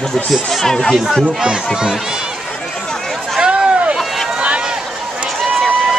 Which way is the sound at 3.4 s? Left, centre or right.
Right.